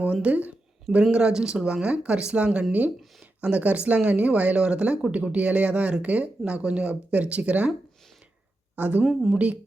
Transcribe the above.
வந்து பிருங்கராஜ்னு சொல்லுவாங்க, கரிசலாங்கண்ணி. அந்த கரிசலாங்கண்ணி வயலோரத்தில் குட்டி குட்டி இலையாக தான் இருக்குது. நான் கொஞ்சம் பறிச்சிக்கிறேன். அதுவும் முடி.